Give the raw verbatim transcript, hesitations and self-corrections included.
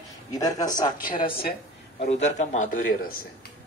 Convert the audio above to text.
इधर का साक्ष्य रस है और उधर का माधुर्य रस है।